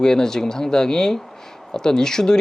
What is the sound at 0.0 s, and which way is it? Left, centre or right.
Speech, centre.